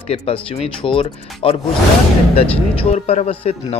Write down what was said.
के पश्चिमी छोर और गुजरात के दक्षिणी छोर पर अवस्थित।